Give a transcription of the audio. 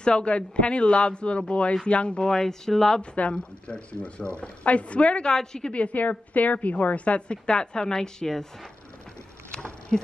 So good. Penny loves little boys, young boys. She loves them. I'm texting myself. I swear to God, she could be a therapy horse. That's how nice she is. He's